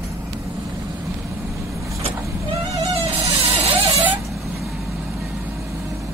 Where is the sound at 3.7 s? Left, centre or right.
Right.